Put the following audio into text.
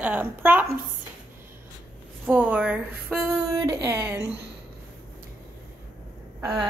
Props for food and